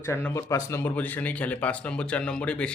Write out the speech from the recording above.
4 নম্বর 5 নম্বর পজিশনেই খেলে, 5 নম্বর 4 নম্বরেই বেশি।